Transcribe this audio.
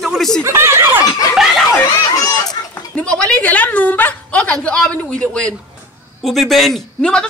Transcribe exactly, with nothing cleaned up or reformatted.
Ulisi. Ni mwaligela mnumba okanke obe ni wile wenu. Ubibeni. Ni.